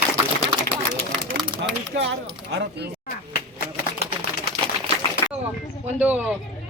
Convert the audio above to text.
ಒಂದು.